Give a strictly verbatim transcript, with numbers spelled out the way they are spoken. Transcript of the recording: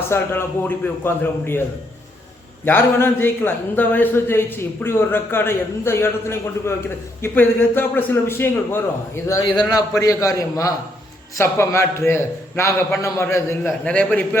அசால்ட்டெல்லாம் ஓடி போய் உட்காந்துட முடியாது. யார் வேணாலும் ஜெயிக்கலாம். இந்த வயசில் ஜெயிச்சு இப்படி ஒரு ரெக்கார்டை எந்த இடத்துலையும் கொண்டு போய் வைக்கிறது. இப்போ இதுக்கு எத்தாப்புல சில விஷயங்கள் வரும். இதை இதெல்லாம் பெரிய காரியமா, சப்ப மேட்ரு, நாங்கள் பண்ண மாதிரி அது இல்லை. நிறைய பேர் இப்போ.